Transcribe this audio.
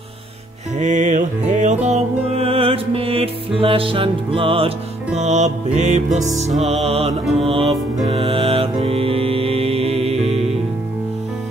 Hail, hail the Word made flesh and blood, the babe, the Son of Mary.